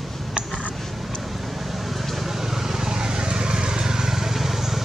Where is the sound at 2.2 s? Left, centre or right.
Centre.